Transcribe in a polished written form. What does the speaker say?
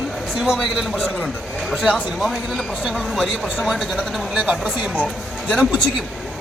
Cinema മേഖലയിലും പ്രശ്നങ്ങളുണ്ട്. പക്ഷേ ആ സിനിമാ മേഖലയിലെ പ്രശ്നങ്ങൾ ഒരു വലിയ പ്രശ്നമായിട്ട് ജനത്തിന്റെ മുന്നിലേക്ക് അഡ്രസ്സ് ചെയ്യുമ്പോൾ ജനം പുച്ഛിക്കും.